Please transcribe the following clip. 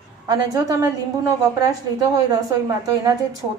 અને જો તમે લીંબુનો વપરાશ લીધો હોય રસોઈમાં તો એના જે